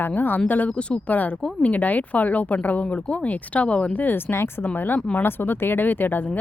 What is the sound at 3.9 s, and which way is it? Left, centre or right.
Speech, left.